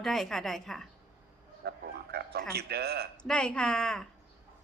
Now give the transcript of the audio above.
ได้ค่ะ ได้ค่ะ ครับผม ครับ สองคลิปเด้อ ได้ค่ะ